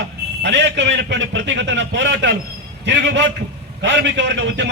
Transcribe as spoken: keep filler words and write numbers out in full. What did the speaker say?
అనేకమైనటువంటి ప్రతిఘటన పోరాటాలు, తిరుగుబాట్లు, కార్మిక వర్గ ఉద్యమ.